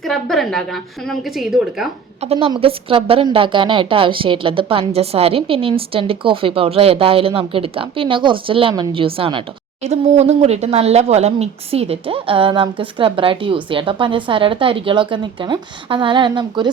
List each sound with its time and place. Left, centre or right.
0.0 s a woman's voice: centre
2.2 s a woman's voice: right